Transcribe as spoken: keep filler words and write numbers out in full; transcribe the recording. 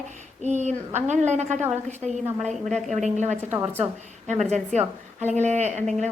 ഈ അങ്ങനെയുള്ളതിനെക്കാട്ടും അവൾക്ക് ഇഷ്ടം ഈ നമ്മളെ ഇവിടെ എവിടെയെങ്കിലും വെച്ച ടോർച്ചോ എമർജൻസിയോ അല്ലെങ്കിൽ എന്തെങ്കിലും.